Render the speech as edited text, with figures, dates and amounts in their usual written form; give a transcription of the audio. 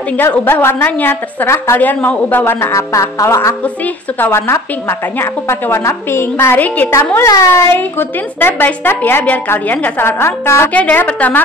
Tinggal ubah warnanya, terserah kalian mau ubah warna apa. Kalau aku sih suka warna pink, makanya aku pakai warna pink. Mari kita mulai. Ikutin step by step ya, biar kalian gak salah langkah. Oke deh, pertama